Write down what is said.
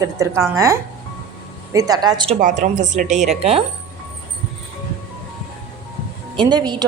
எடுத்திருக்காங்க. With attach bathroom facility இருக்குது. இந்த வீட்டோட.